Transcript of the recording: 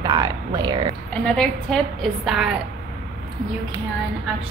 that layer. Another tip is that you can actually